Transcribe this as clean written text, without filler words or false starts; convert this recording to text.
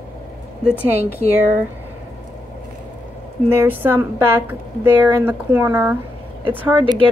The tank here. And there's some back there in the corner. It's hard to get.